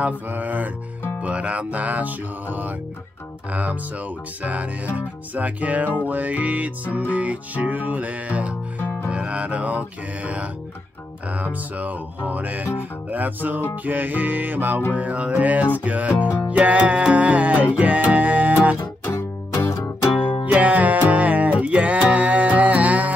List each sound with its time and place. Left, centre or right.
0.0 s music: right
1.2 s music: right
4.4 s music: right
19.7 s music: left
20.5 s music: right